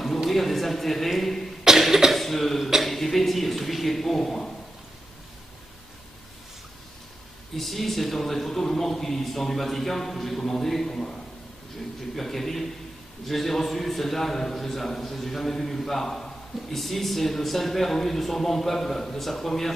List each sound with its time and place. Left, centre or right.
0.3 s a man's voice: centre
1.6 s cough: centre
2.1 s a man's voice: centre
7.5 s a man's voice: centre
12.2 s a man's voice: centre